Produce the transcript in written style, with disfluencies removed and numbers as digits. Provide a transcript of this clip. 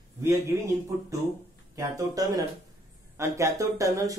We are giving input to cathode terminal, and cathode terminal should